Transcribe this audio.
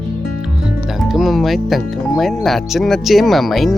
Tangka mamai, tangka mamai, nache nache mamai.